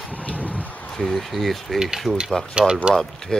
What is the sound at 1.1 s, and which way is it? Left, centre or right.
Speech, centre.